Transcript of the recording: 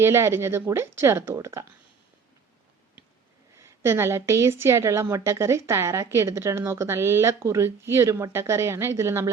ഇല അരിഞ്ഞതും കൂടി ചേർത്ത് കൊടുക്കാം. ഇത് നല്ല ടേസ്റ്റി ആയിട്ടുള്ള മുട്ടക്കറി തയ്യാറാക്കി എടുത്തിട്ടുണ്ട്. നോക്ക്, നല്ല കുറുകിയൊരു മുട്ടക്കറിയാണ്. ഇതിൽ നമ്മൾ